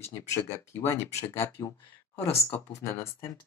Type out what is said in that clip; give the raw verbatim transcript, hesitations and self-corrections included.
Nie przegapiła, nie przegapił horoskopów na następny.